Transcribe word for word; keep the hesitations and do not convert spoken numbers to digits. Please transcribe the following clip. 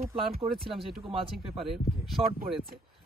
Plan করেছিলাম যেটুকু mulching পেপারের শর্ট পড়েছে।